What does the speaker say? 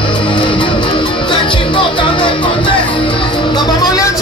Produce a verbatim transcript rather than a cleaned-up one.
Δεν γινότανε ποτέ. Να πάμε όλοι έτσι.